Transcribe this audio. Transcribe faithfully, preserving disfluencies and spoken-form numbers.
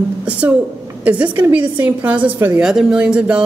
So is this gonna be the same process for the other millions of dollars?